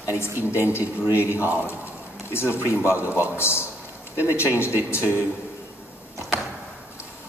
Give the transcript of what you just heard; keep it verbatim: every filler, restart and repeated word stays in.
And it's indented really hard. This is a pre-embargo box. Then they changed it to.